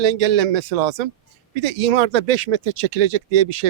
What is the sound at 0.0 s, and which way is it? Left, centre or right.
Speech, right.